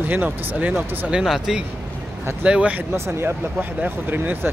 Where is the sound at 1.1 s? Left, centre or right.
Centre.